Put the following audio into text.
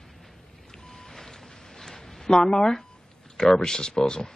Lawnmower? Garbage disposal.